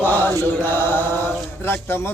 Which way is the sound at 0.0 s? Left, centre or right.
Left.